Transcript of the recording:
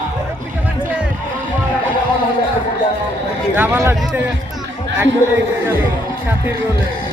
জামালা জিতে এক গোলে এগিয়ে গেল সাথীর গোলে।